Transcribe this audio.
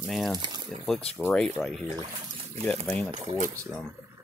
Man, it looks great right here. Look at that vein of quartz.